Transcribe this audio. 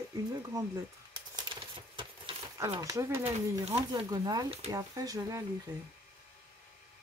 Une grande lettre. Alors, je vais la lire en diagonale et après je la lirai.